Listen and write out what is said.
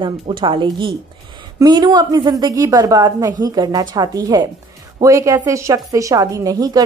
उठा लेगी। मीनू अपनी जिंदगी बर्बाद नहीं करना चाहती है। वो एक ऐसे शख्स से शादी नहीं कर।